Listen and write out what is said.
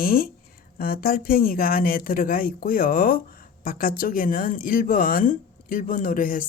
달팽이가 안에 들어가 있고요. 바깥쪽에는 1번으로 해서.